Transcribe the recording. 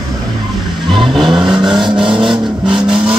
(no speech)